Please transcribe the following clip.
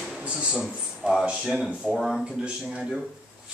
This is some shin and forearm conditioning I do.